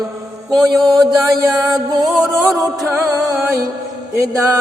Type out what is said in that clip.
কয়ো যায়া গুরুর উঠাই। এ।